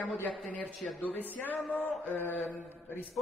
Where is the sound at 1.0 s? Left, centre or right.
Left.